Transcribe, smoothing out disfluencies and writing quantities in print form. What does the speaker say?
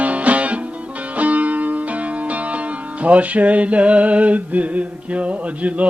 Taş eyledik acılar.